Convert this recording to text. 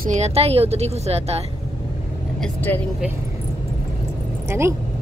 नहीं रहता, ये उधर ही खुश रहता है स्टीयरिंग पे, है नहीं।